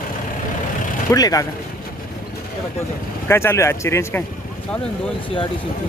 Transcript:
कुठले काका? काय चालू आहे आजची रेंज काय? चालू आहे 200, 250.